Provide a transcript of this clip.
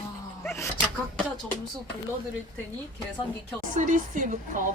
자, 각자 점수 불러드릴 테니 계산기 켜. 3C부터.